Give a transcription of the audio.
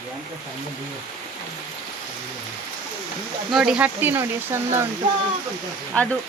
ನೋಡಿ ಹಟ್ಟಿ ನೋಡಿ ಎಷ್ಟು ಚಂದ ಉಂಟು ಅದು.